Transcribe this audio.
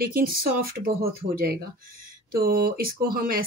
लेकिन सॉफ्ट बहुत हो जाएगा। तो इसको हम ऐसे।